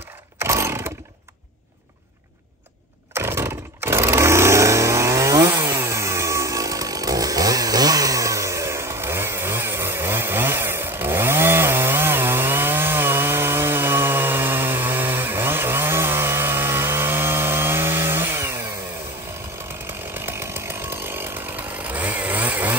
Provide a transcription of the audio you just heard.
(no speech)